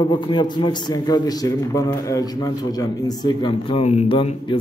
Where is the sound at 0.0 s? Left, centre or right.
Centre.